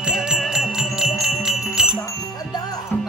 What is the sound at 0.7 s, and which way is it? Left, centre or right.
Music, centre.